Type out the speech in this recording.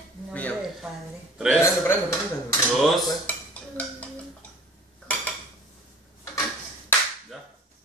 Mío. Nombre de padre. 3, Parando, parando, parando. 2. Ya.